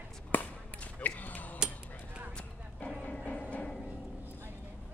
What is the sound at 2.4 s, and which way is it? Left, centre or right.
Music, centre.